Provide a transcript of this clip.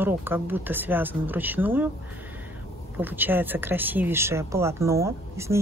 Шнурок как будто связан вручную. Получается красивейшее полотно. Из